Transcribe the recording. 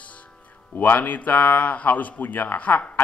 Wanita harus punya hak.